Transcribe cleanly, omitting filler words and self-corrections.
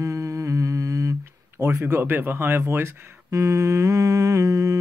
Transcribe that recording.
Or if you've got a bit of a higher voice.